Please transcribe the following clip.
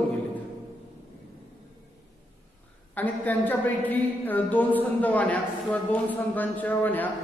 गेले आणि त्यांच्यापैकी दोन संतवाण्या किंवा दोन संतांच्या वाण्या.